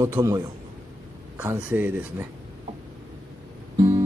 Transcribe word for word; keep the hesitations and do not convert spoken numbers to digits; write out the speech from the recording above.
友よ、完成ですね。